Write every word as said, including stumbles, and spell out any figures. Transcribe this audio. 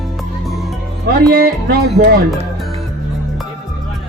और ये no ball.